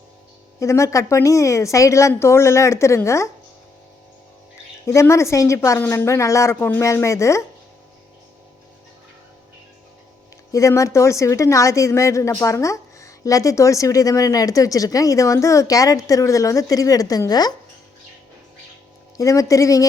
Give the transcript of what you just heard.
இதே மாதிரி கட் பண்ணி சைடெல்லாம் தோலெல்லாம் எடுத்துருங்க. இதே மாதிரி செஞ்சு பாருங்கள் நண்பர், நல்லாயிருக்கும் உண்மையாலுமே இது. இதே மாதிரி தோல் சீவிட்டு நாளைக்கு இது மாதிரி நான் பாருங்கள் எல்லாத்தையும் தோல் சீவிட்டு இதே மாதிரி நான் எடுத்து வச்சுருக்கேன். இதை வந்து கேரட் திருவுறதில் வந்து திருவி எடுத்துங்க. இதே மாதிரி திருவிங்க.